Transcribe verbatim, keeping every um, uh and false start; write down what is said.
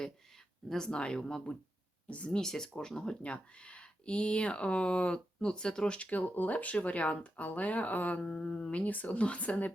Не знаю, мабуть, з місяць кожного дня. І е, ну, це трошечки лепший варіант, але е, мені все одно це не.